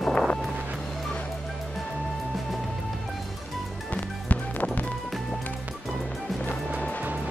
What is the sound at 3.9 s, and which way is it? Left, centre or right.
Music, left.